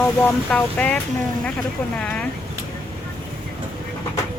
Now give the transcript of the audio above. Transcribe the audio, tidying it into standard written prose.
วอร์มเตาแป๊บหนึ่งนะคะทุกคนนะ